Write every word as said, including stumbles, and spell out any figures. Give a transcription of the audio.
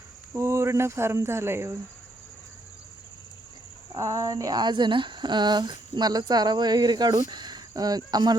पूर्ण फार्म झाला आहे. आणि आज आहे ना अं, मला चारा वगैरे काढून अं, आम्हाला.